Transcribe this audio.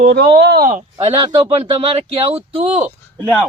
અલા તો પણ તમારે કેવું તું. એટલે.